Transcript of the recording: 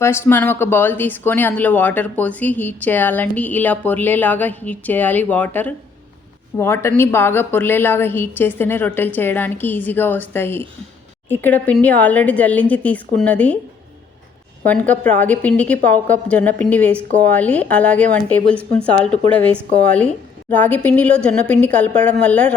First మనం ఒక bowl తీసుకొని అందులో వాటర్ పోసి హీట్ చేయాలండి. ఇలా పొర్లేలాగా హీట్ చేయాలి. వాటర్ని బాగా పొర్లేలాగా హీట్ చేస్తేనే రొట్టెలు చేయడానికి ఈజీగా వస్తాయి. ఇక్కడ పిండి ఆల్రెడీ జల్లించి తీసుకున్నది. 1 కప్ రాగి పిండికి పావు కప్ జొన్న పిండి వేసుకోవాలి. అలాగే 1 table spoon salt కూడా వేసుకోవాలి. రాగి పిండిలో జొన్న పిండి కలపడం వల్ల